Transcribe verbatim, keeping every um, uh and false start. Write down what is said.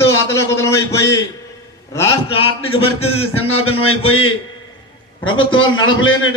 అతలాకుతలం అయిపోయి, రాష్ట్ర ఆర్థిక పరిస్థితి చిన్నాభిన్నం అయిపోయి, ప్రభుత్వాలు నడపలేని.